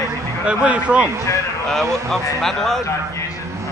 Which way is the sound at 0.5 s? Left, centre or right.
Centre.